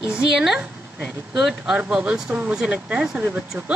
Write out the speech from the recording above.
Easy है ना? Very good. और बबल्स तो मुझे लगता है सभी बच्चों को।